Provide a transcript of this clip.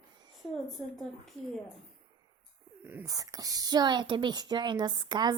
Що це таке? Що я тобі щойно сказав?